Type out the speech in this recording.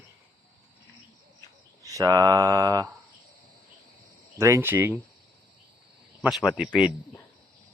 Sa drenching, mas matipid.